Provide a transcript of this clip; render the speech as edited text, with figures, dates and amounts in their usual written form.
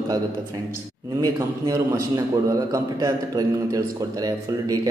ಆಗುತ್ತೆ ಫ್ರೆಂಡ್ಸ್. ನಿಮಗೆ ಕಂಪ್ನಿಯವರು ಮಷಿನ್ನ ಕೊಡುವಾಗ ಕಂಪ್ಲೀಟ್ ಆದ ಟ್ರೈನಿಂಗ್ ತಿಳಿಸ್ಕೊಡ್ತಾರೆ, ಫುಲ್ ಡೀಟೇಲ್.